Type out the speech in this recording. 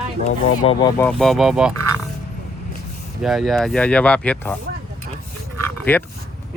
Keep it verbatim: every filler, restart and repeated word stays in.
บ่บ่บ่บ่บ่บ่บ่บ่ อย่าอย่าอย่าอย่าว่าเผ็ดเถอะ เผ็ด